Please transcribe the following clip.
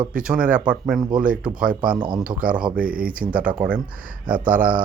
পিছনের অ্যাপার্টমেন্ট বলে একটু ভয় পান, অন্ধকার হবে এই চিন্তাটা করেন, তারা।